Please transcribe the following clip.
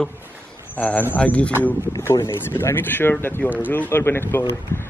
And I give you the coordinates. But I need to sure that you are a real urban explorer.